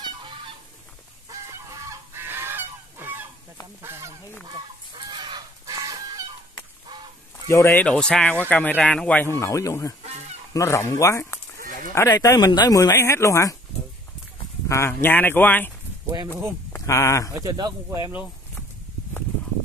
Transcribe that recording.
Vô đây độ xa quá camera nó quay không nổi luôn ha. Nó rộng quá. Ở đây tới mình tới mười mấy hết luôn hả? À, nhà này của ai? Của em luôn. À. Ở trên đó cũng của em luôn.